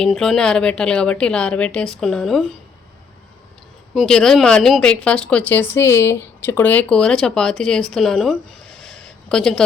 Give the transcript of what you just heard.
ఇంట్లోనే ఆరబెట్టాలి కాబట్టి ఇలా ఆరబెట్టేసుకున్నాను. ఇంక ఈరోజు మార్నింగ్ బ్రేక్ఫాస్ట్కి వచ్చేసి చిక్కుడుకాయ కూర, చపాతీ చేస్తున్నాను. కొంచెం.